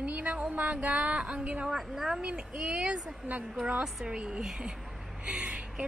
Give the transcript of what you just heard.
Kaninang umaga, ang ginawa namin is nag-grocery.